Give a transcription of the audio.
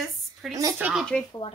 It's pretty I'm gonna take a drink of water.